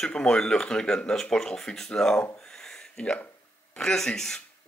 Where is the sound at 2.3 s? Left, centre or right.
Centre.